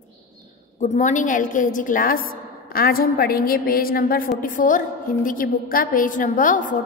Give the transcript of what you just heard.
Good morning LKG class. आज हम पढ़ेंगे पेज नंबर 44 हिंदी की बुक का पेज नंबर।